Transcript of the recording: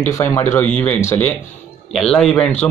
Identify ಮಾಡಿರೋ ಈವೆಂಟ್ಸಲ್ಲಿ ಎಲ್ಲ events.